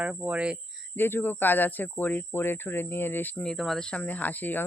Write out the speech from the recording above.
তারপরে যেটুকু কাজ আছে করি, করে ঠরে নিয়ে রেস্ট নিয়ে তোমাদের সামনে হাসি।